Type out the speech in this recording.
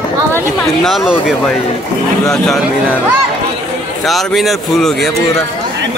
कितना लोग है भाई, पूरा चार मीनार फुल हो गया पूरा।